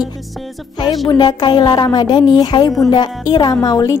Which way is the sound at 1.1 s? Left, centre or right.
Left.